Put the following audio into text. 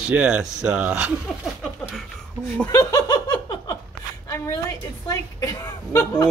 Jessa. I'm really, it's like.